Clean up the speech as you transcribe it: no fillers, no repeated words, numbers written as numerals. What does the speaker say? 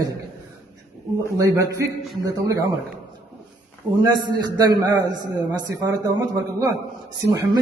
الله يبارك فيك، الله يطول لك عمرك. والناس اللي خدامين مع السفارة تا هما تبارك الله، السي محمد.